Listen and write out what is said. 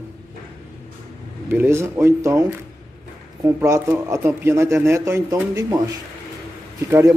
Beleza? Ou então comprar a tampinha na internet ou então no desmanche. Ficaria.